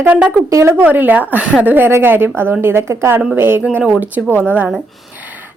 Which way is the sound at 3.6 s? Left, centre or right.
Centre.